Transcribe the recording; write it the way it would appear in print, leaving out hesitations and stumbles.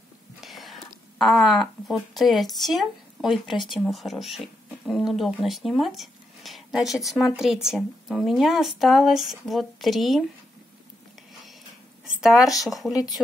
А вот эти... Ой, прости, мой хороший, неудобно снимать. Значит, смотрите, у меня осталось вот 3 старших улетенка.